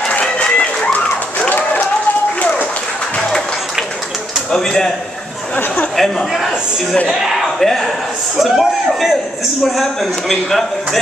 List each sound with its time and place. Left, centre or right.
0.2 s run: centre
4.5 s a man's voice: centre
5.9 s a man's voice: centre